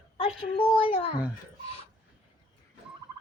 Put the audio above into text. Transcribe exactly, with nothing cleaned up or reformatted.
A small one.